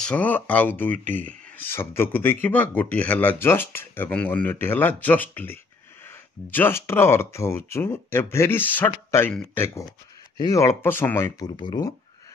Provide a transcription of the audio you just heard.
ଆଉ ଦୁଇଟି ଶବ୍ଦକୁ ଦେଖିବା। ଗୋଟିଏ ହେଲା ଜଷ୍ଟ ଏବଂ ଅନ୍ୟଟି ହେଲା ଜଷ୍ଟଲି। ଜଷ୍ଟର ଅର୍ଥ ହେଉଛି a very short time ago, ଏହି ଅଳ୍ପ ସମୟ ପୂର୍ବରୁ।